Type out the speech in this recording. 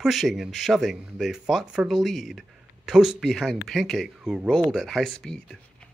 Pushing and shoving, they fought for the lead. Toast behind Pancake, who rolled at high speed.